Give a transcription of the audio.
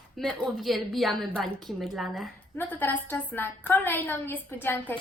My uwielbiamy bańki mydlane. No to teraz czas na kolejną niespodziankę.